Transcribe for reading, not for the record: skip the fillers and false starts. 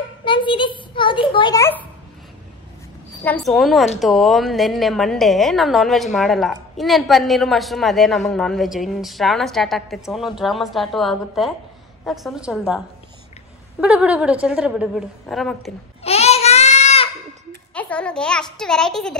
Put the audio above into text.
Ma'am, see this, how this boy does. ನಮ್ಮ ಸೋನು ಅಂತೂ ನಿನ್ನೆ ಮಂಡೇ ನಾವು ನಾನ್ ವೆಜ್ ಮಾಡಲ್ಲ, ಇನ್ನೇನು ಪನ್ನೀರು ಮಶ್ರೂಮ್ ಅದೇ ನಮಗೆ ನಾನ್ ವೆಜ್ಜು. ಇನ್ನು ಶ್ರಾವಣ ಸ್ಟಾರ್ಟ್ ಆಗ್ತೈತೆ, ಸೋನು ಡ್ರಾಮಾ ಸ್ಟಾರ್ಟು ಆಗುತ್ತೆ. ಯಾಕೆ ಸೋನು ಚಲ್ದ? ಬಿಡು ಬಿಡು ಬಿಡು, ಚಲ್ದ್ರೆ ಬಿಡು ಬಿಡು, ಆರಾಮಾಗ್ತೀನಿ. ಸೋನುಗೆ ಅಷ್ಟು ವೆರೈಟೀಸ್ ಇದ್ರೆ.